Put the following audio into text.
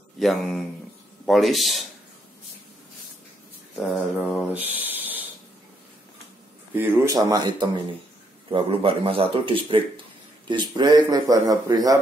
Yang polish, terus biru sama hitam ini 2451 disc brake. Disc brake lebar hub